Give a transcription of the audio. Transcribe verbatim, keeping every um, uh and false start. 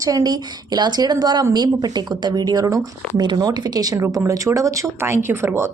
చేయండి. ఇలా చేయడం ద్వారా మేము పెట్టే కొత్త వీడియోలను మీరు నోటిఫికేషన్ రూపంలో చూడవచ్చు. Thank you for watching.